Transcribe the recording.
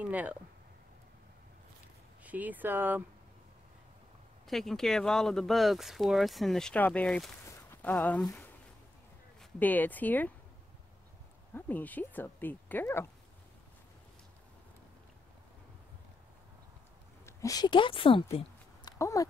No. She's taking care of all of the bugs for us in the strawberry beds here. I mean, she's a big girl. And she got something. Oh my